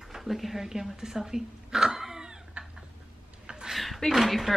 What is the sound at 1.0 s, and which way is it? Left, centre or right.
Cat, right.